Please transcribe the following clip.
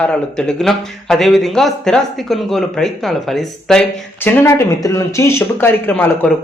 తొలగిన అదేవిధంగా స్థిరాస్తి కొనుగోలు ప్రయత్నాలు ఫలిస్తాయి. చిన్ననాటి మిత్రుల నుంచి శుభ కార్యక్రమాల కొరకు.